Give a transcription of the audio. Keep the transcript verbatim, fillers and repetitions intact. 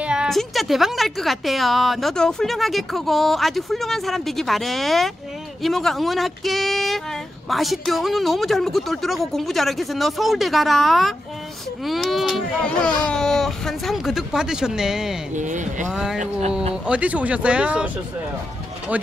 진짜 대박 날 것 같아요. 너도 훌륭하게 크고 아주 훌륭한 사람 되기 바래. 네. 이모가 응원할게. 네. 맛있죠? 오늘 너무 잘 먹고 똘똘하고 공부 잘하겠어. 너 서울대 가라. 네. 음, 어머나, 한상 그득 받으셨네. 예. 아이고, 어디서 오셨어요? 어디서 오셨어요?